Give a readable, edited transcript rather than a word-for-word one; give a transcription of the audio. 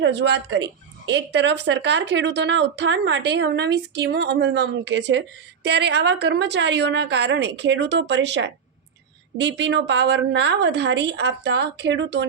રજૂઆત કરી. એક તરફ સરકાર ખેડૂતોના ઉત્થાન માટે અવનવી સ્કીમો અમલમાં મૂકે છે, ત્યારે આવા કર્મચારીઓના કારણે ખેડૂતો પરેશાન. ડીપીનો પાવર ના વધારી આપતા ખેડૂતોની.